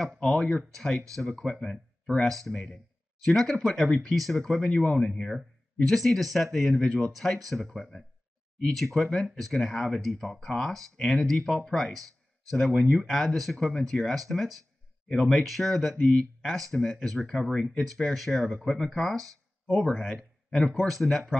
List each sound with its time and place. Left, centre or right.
0.2 s speech: centre
6.8 s speech: centre
7.1 s speech: centre
8.7 s speech: centre
16.0 s speech: centre
16.3 s speech: centre